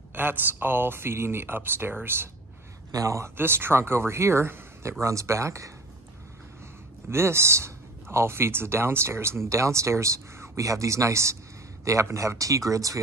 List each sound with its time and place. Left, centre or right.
0.1 s speech: right
2.9 s speech: right
3.3 s speech: right
5.0 s speech: right
7.1 s speech: right